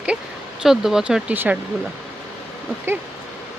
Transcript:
14 বছর টি শার্টগুলো। ওকে।